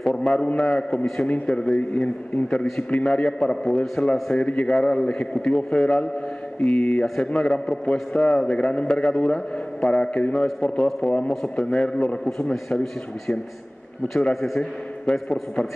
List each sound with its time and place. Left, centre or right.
0.0 s a man's voice: centre
1.2 s a man's voice: centre
2.4 s a man's voice: centre
11.1 s a man's voice: centre
14.3 s a man's voice: centre